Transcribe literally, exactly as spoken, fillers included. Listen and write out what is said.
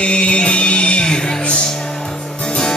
Years.